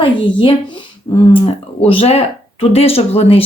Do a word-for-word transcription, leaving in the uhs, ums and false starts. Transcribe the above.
Її уже туди, щоб вони.